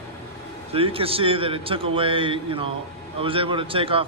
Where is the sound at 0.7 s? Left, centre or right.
Centre.